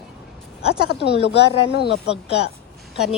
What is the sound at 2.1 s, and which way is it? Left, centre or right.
Speech, left.